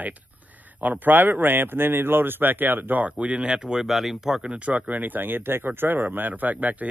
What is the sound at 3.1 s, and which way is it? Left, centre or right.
Speech, right.